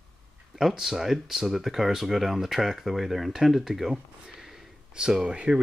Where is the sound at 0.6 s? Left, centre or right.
Centre.